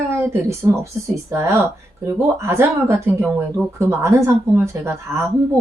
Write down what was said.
해드릴 수는 없을 수 있어요. 그리고 아자몰 같은 경우에도 그 많은 상품을 제가 다 홍보